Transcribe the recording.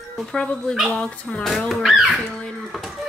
We'll probably vlog tomorrow. We're feeling.